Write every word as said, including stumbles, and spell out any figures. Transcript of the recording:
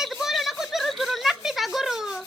बोलू नको चुरू चुरू, नकटीचा गुरु.